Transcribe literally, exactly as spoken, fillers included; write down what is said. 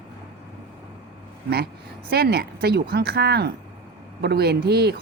เห็นไหมเส้นเนี่ยจะอยู่ข้างๆบริเวณที่